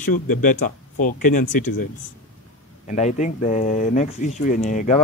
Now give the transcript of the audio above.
The better for Kenyan citizens. And I think the next issue yenye.